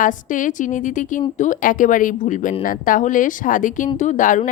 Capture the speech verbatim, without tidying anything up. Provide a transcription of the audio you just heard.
লাস্টে চিনি দিতে কিন্তু একেবারেই ভুলবেন না, তাহলে স্বাদে কিন্তু দারুণ।